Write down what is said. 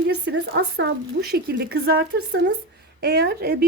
Asla bu şekilde kızartırsanız eğer bir